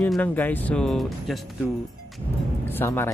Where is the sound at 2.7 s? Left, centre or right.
Centre.